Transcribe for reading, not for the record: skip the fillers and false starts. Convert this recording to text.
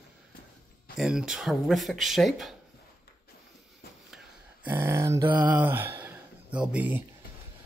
In terrific shape. And they'll be